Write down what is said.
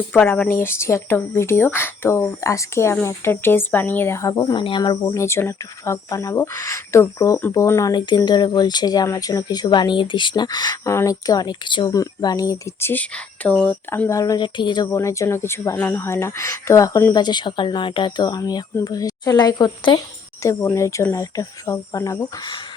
পর আবার নিয়ে এসেছি একটা ভিডিও। তো আজকে আমি একটা ড্রেস বানিয়ে দেখাবো, মানে আমার বোনের জন্য একটা ফ্রক বানাবো। তো বোন অনেক দিন ধরে বলছে যে আমার জন্য কিছু বানিয়ে দিস না, অনেককে অনেক কিছু বানিয়ে দিচ্ছিস। তো আমি ভাবলাম যে ঠিকই তো, বোনের জন্য কিছু বানানো হয় না। তো এখন বাজে সকাল 9টা। তো আমি এখন বসে সেলাই করতে বোনের জন্য একটা ফ্রক বানাবো।